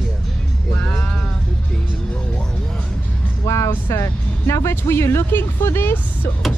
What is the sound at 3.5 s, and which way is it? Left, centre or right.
Speech, left.